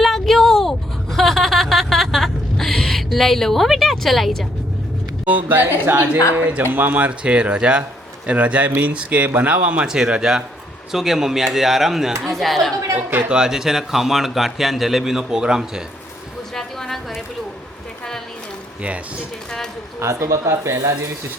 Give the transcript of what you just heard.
લાગ્યો. લઈ લઉં હો બેટા, ચલાઈ જા. તો ગાઈઝ, આજે જમવામાં છે રજા. રજા મીન્સ કે બનાવવામાં છે રજા. શું કે મમ્મી, આજે આરામ ને? આજે આરામ. ઓકે, તો આજે છે ને ખમણ, ગાંઠિયા અને જલેબીનો પ્રોગ્રામ છે. ગુજરાતીઓના ઘરે પેલું જેઠાલાલની જેમ. યસ. જે જેઠાલાલ જોતું. આ તો બકા પહેલા જેવી.